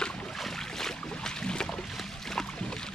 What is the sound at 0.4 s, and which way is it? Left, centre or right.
Boat, centre.